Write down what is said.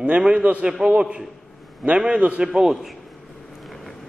Няма и да се получи. Няма и да се получи.